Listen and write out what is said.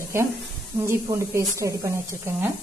இஞ்சி பூண்டு paste ready பண்ணி வச்சுருக்கேங்க.